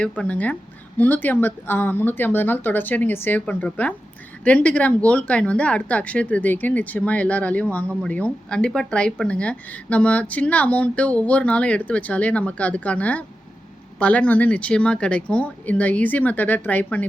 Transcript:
பண்ணுங்கள். 350 நாள் தொடர்ச்சியாக நீங்கள் சேவ் பண்ணுறப்ப 2 gram gold coin வந்து அடுத்த அக்ஷய திருதியைக்கு நிச்சயமாக எல்லாராலையும் வாங்க முடியும். கண்டிப்பாக ட்ரை பண்ணுங்கள். நம்ம சின்ன அமௌண்ட்டு ஒவ்வொரு நாளும் எடுத்து வச்சாலே நமக்கு அதுக்கான பலன் வந்து நிச்சயமாக கிடைக்கும். இந்த ஈஸி மெத்தடை ட்ரை பண்ணி.